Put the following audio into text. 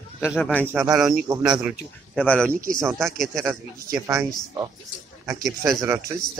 Proszę Państwa, baloników nazwrócił. Te baloniki są takie teraz, widzicie Państwo, takie przezroczyste.